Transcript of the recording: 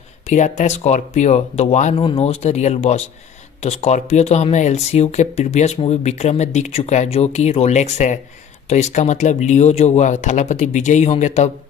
फिर आता है Scorpio, the one who knows the real boss. तो स्कॉर्पियो तो हमें LCU के प्रीवियस मूवी विक्रम में दिख चुका है, जो कि रोलेक्स है। तो इसका मतलब लियो जो हुआ थलापति विजय ही होंगे तब।